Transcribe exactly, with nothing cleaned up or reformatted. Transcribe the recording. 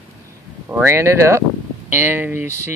Ran it up, and if you see